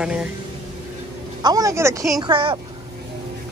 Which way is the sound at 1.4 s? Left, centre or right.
Centre.